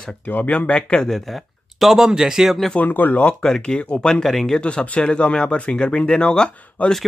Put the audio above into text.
सकते हो। अभी हम बैक कर देते हैं। तो अब हम जैसे ही अपने फ़ोन को लॉक करके ओपन करेंगे तो सबसे पहले तो हमें यहाँ पर फिंगरप्रिंट देना होगा और उसके